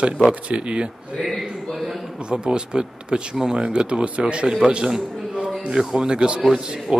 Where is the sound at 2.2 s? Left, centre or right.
Right.